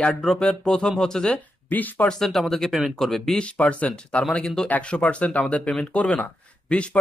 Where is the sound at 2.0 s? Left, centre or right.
Centre.